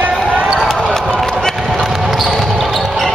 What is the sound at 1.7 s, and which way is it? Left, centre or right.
Basketball bounce, centre.